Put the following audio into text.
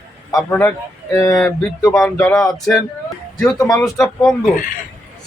আপনারা বিত্তবান যারা আছেন, যেহেতু মানুষটা পঙ্গু।